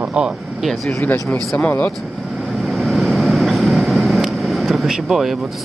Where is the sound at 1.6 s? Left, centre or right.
Left.